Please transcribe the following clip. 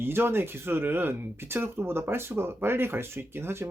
이전의 기술은 빛의 속도보다 빨리 갈 수 있긴 하지만.